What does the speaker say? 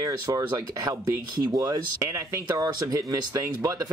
As far as like how big he was, and I think there are some hit and miss things, but the